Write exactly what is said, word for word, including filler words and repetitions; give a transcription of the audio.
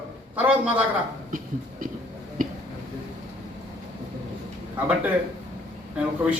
తర్వాత మా దగ్గర. కాబట్టి నేను ఒక విషయం.